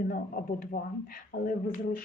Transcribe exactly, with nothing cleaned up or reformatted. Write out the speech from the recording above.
Або два, але ви залишаєтеся.